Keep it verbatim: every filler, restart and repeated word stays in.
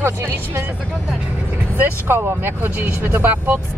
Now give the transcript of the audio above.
Chodziliśmy ze szkołą, jak chodziliśmy, to była podstawa.